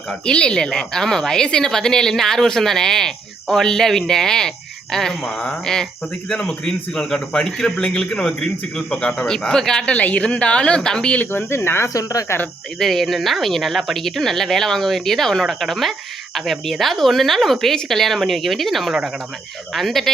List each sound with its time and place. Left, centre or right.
0.3 s a woman's voice: centre
11.3 s speech: left
11.9 s speech: left
12.8 s speech: centre